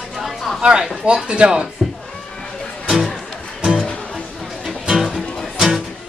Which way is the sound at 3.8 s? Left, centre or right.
Centre.